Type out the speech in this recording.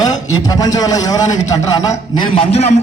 ఈ ప్రపంచంలో ఎవరైనా ఇట్లా అంటారా అన్న? నేను మందులు.